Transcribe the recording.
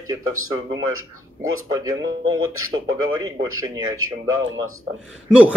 Это все, думаешь, господи, ну вот что, поговорить больше не о чем, да, у нас там. Ну,